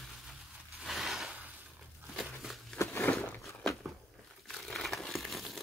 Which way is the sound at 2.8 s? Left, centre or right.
Left.